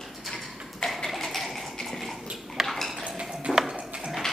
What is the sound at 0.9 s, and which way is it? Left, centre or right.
Ratchet, centre.